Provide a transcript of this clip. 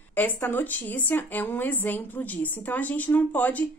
Esta notícia é um exemplo disso. Então, a gente não pode